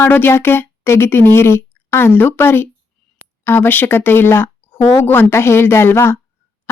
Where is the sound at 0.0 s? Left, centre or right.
Left.